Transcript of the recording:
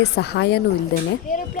ಸಹಾಯನೂ ಇಲ್ಲದೇ.